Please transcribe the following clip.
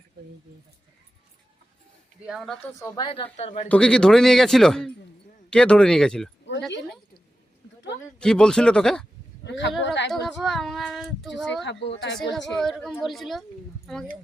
দিয়ে আমরা তো সবাই ডাক্তার বাড়ি। তোকে কি ধরে নিয়ে গেছিল? কে ধরে নিয়ে গেছিল? কি বলছিল তোকে? রক্ত খাবো, আমার চুষে খাবো, এরকম বলছিল আমাকে।